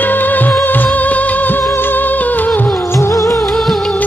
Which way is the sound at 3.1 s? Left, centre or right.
Left.